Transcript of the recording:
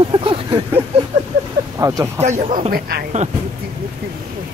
ເອົາ ເຈົ້າ ເຈົ້າຢ່າເວົ້າແມ່ອາຍ.